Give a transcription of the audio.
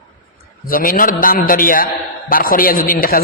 জমিনর দাম ধরিয়া বার করিয়া যদি দেখা।